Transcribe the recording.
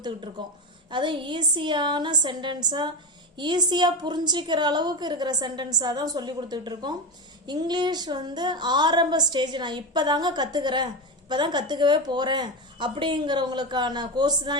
கொடுத்துக்கிட்டு இருக்கோம். அதுவும் ஈஸியான சென்டென்ஸாக, ஈஸியாக புரிஞ்சிக்கிற அளவுக்கு இருக்கிற சென்டென்ஸாக தான் சொல்லி கொடுத்துக்கிட்டு இருக்கோம். இங்கிலீஷ் வந்து ஆரம்ப ஸ்டேஜ், நான் இப்போ தாங்க கற்றுக்கிறேன், இப்போ தான் கற்றுக்கவே போகிறேன் அப்படிங்கிறவங்களுக்கான கோர்ஸ் தான்.